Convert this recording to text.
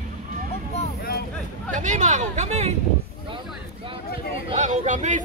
Ga mee, Maro, ga mee. Maro, ga mee.